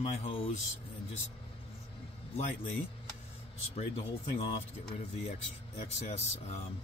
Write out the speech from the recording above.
My hose and just lightly sprayed the whole thing off to get rid of the excess.